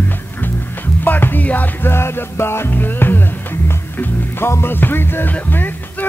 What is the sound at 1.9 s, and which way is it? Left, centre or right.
Music, left.